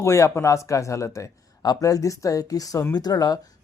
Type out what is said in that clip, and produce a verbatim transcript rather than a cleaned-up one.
बघूया आपण आज काय झालं ते. आपल्याला दिसतंय की सौमित्राला.